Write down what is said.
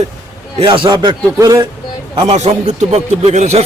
এই আশা ব্যক্ত করে আমার সংক্ষিপ্ত বক্তব্য এখানে শেষ।